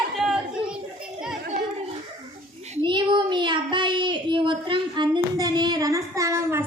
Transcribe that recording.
నీవు మీ అబ్బాయి ఈ ఉత్తరం అందిందనే రణస్థలం.